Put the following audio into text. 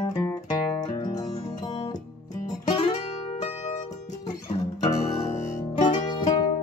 (no speech)